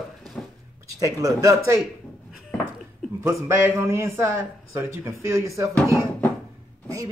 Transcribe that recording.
But you take a little duct tape and put some bags on the inside so that you can feel yourself again. Maybe.